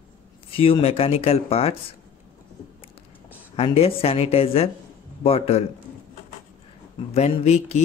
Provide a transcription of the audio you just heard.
Few mechanical parts and a sanitizer bottle. When we